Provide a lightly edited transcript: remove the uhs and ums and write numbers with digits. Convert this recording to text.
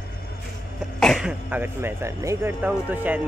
अगर मैं ऐसा नहीं करता हूँ तो शायद।